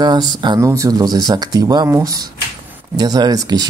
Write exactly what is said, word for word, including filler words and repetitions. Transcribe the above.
Anuncios los desactivamos. Ya sabes que